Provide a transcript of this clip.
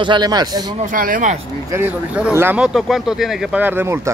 No sale más. Eso no sale más, mi querido Víctor Hugo. ¿La moto cuánto tiene que pagar de multa?